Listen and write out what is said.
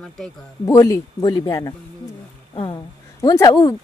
भोलि बिहान। हुन्छ। ऊ।